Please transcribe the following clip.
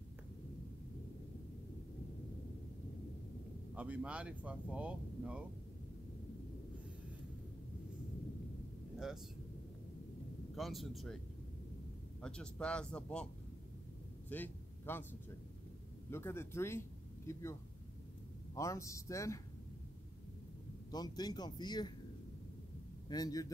I'll be mad if I fall. No. Yes. Concentrate. I just passed the bump. See? Concentrate. Look at the tree. Keep your arms stand. Don't think on fear. And you're done.